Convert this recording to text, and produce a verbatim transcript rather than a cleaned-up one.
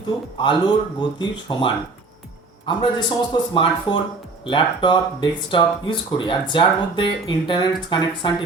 আলোর গতির সমান। আমরা যে সমস্ত smartphone, laptop, desktop use করি আর যার মধ্যে ইন্টারনেট কানেকশানটি।